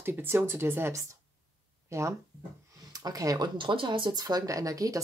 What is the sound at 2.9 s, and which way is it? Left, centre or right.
Speech, right.